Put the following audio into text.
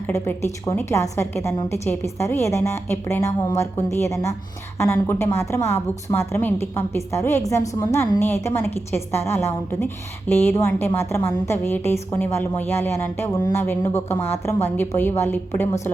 అక్కడ పెట్టించుకొని class work ఏదైనా ఉంటే చేపిస్తారు. ఏదైనా ఎప్పుడైనా హోంవర్క్ ఉంది ఏదైనా అని అనుకుంటే మాత్రం ఆ బుక్స్ మాత్రమే ఇంటికి పంపిస్తారు. ఎగ్జామ్స్ ముందు అన్నీ అయితే మనకి ఇచ్చేస్తారు, అలా ఉంటుంది. లేదు అంటే మాత్రం అంత వెయిట్ వేసుకొని వాళ్ళు మొయ్యాలి అని అంటే ఉన్న వెన్నుబొక్క మాత్రం వంగిపోయి వాళ్ళు ఇప్పుడే ముసలి.